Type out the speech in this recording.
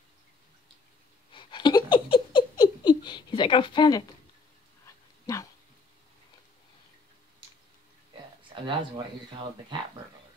He's like, oh, found it. No. Yes, and that's what he's called, the cat burglar.